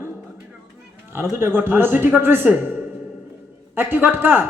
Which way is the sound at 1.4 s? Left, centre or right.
Right.